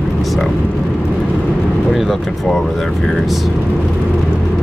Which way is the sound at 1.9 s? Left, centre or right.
Centre.